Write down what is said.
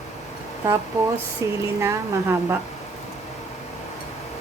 Tapos, sili na mahaba.